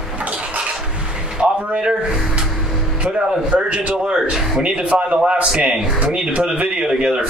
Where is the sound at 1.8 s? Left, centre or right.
Right.